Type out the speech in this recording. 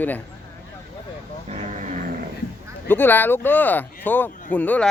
อยู่เนี่ย ลุกดูละ ลุกเด้อ โชว์หุ่นดูละ